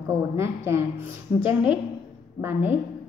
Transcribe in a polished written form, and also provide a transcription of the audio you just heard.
កូនណាចា។ អញ្ចឹងនេះបាននេះ។